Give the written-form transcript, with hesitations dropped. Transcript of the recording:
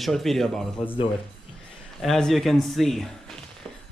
Short video about it, let's do it. As you can see,